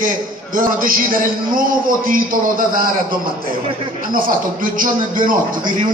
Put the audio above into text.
Dovevano decidere il nuovo titolo da dare a Don Matteo. Hanno fatto 2 giorni e 2 notti di riunione.